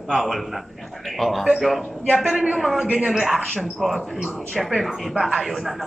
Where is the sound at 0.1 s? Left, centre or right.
Centre.